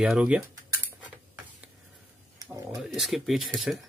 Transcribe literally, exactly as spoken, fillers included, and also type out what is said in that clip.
तैयार हो गया और इसके पेच फिर से।